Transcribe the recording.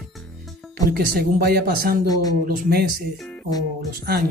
Porque según vaya pasando los meses o los años,